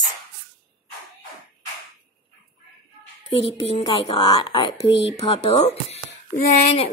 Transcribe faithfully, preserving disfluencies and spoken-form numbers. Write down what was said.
Pretty pink I got, or pretty purple. Then